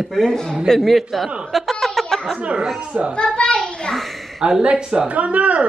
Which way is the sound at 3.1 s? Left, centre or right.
Left.